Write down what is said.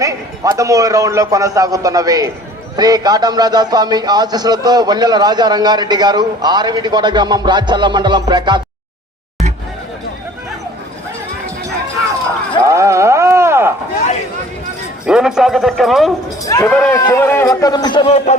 13 రౌండ్లో కొనసాగుతున్నవి. శ్రీ కాటం రాజాస్వామి ఆశీస్సులతో వల్లెల రాజా రంగారెడ్డి గారు, ఆరవీటికోట గ్రామం, రాచర్ల మండలం, ప్రకాశం. ఏమి చాకచక్యము! చివరి ఒక్క నిమిషము.